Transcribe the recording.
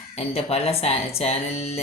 എന്റെ പല ചാനലിൽ.